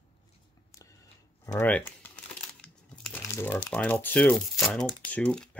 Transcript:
All right, down to our final two. Final two.